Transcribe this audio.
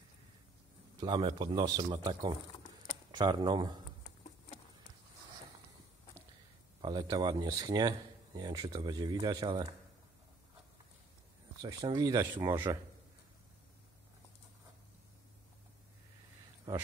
Plamę pod nosem ma taką czarną. Paleta ładnie schnie. Nie wiem, czy to będzie widać, ale coś tam widać tu może.